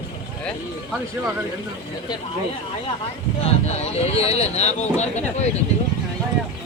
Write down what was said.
ખાલી સેવા કરી અંદર. એટલે ના બહુ કોઈ નથી.